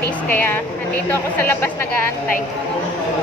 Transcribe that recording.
Kaya nandito ako sa labas nag-aantay.